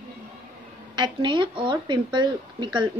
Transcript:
Acne और pimple निकल।